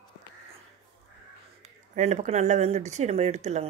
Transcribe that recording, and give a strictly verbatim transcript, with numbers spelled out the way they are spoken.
ரெண்டு பக்கம் நல்லா வெந்துடுச்சு, நம்ம எடுத்துடலாங்க.